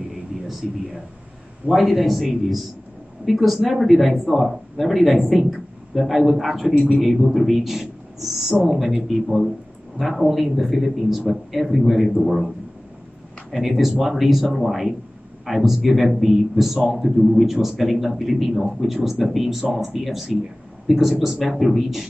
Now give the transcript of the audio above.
ABS-CBN. Why did I say this? Because never did I think that I would actually be able to reach so many people, not only in the Philippines, but everywhere in the world. And it is one reason why I was given the song to do, which was Galing ng Pilipino, which was the theme song of TFC, because it was meant to reach